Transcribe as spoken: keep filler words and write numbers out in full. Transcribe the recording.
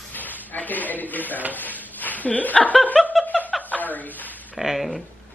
I can edit this out. Sorry. Okay.